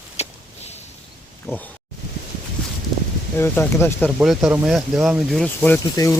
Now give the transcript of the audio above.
Oh. Evet arkadaşlar, bolet aramaya devam ediyoruz. Boletus.